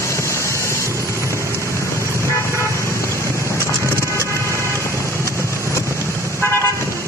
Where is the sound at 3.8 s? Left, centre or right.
Right.